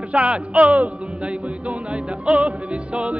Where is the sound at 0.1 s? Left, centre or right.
Right.